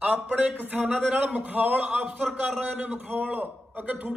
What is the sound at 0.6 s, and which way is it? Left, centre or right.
Speech, right.